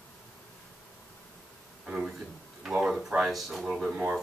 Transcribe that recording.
I mean, we could lower the price a little bit more.